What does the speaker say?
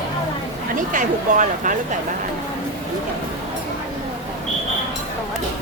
อันนี้ไก่หุบบอลเหรอคะหรือไก่บ้านอันนี้ไก่